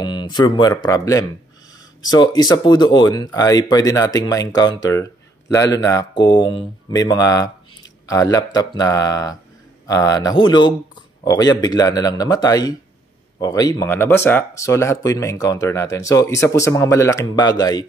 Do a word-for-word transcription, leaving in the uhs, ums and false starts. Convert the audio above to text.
Firmware problem. So, isa po doon ay pwede nating ma-encounter lalo na kung may mga uh, laptop na uh, nahulog o kaya bigla na lang namatay, okay, mga nabasa. So, lahat po yun ma-encounter natin. So, isa po sa mga malalaking bagay.